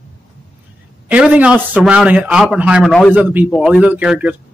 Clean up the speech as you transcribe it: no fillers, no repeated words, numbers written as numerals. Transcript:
Everything else surrounding it, Oppenheimer and all these other people, all these other characters,